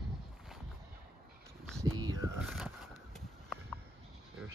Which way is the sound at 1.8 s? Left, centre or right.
Centre.